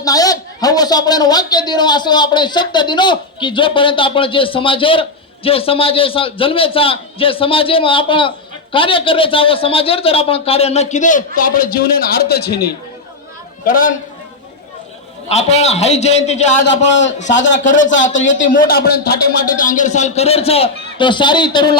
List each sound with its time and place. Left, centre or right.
0.0 s a man's voice: centre; by 12.6 s left
13.7 s a man's voice: left
15.3 s a man's voice: left
16.6 s a man's voice: left
17.5 s a man's voice: left